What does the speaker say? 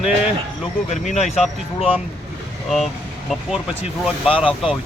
અને લોકો ગરમીના હિસાબથી થોડો આમ બપોર પછી થોડાક બહાર આવતા હોય.